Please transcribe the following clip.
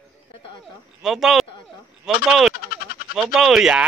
Totoo to? Totoo. Totoo to? Totoo. Totoo to? Totoo yan.